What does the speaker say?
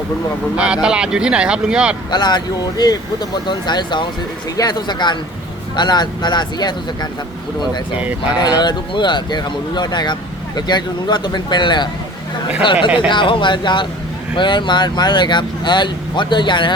ขอบคุณขอบคุณมากครับ ตลาดอยู่ที่ไหนครับลุงยอด ตลาดอยู่ที่พุทธมณฑลสาย2สี่แยกทศกัณฐ์ตลาดสี่แยกทศกัณฐ์ครับพุทธมณฑลสาย2 โอเคครับ มาได้เลยทุกเมื่อเจอขาหมูลุงยอดได้ครับจะเจอลุงยอดตัวเป็นๆเลยอะ เช้าเข้ามาเช้าเพราะฉะนั้นมาเลยครับขอเตือนอย่างนะฮะ